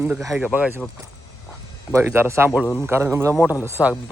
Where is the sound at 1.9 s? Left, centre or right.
Centre.